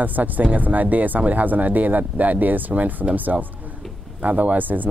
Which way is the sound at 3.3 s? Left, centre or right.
Right.